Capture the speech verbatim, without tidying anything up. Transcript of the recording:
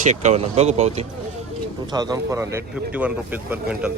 एक्कावन्न. बघू पावती. Two thousand four hundred fifty one rupees per quintal.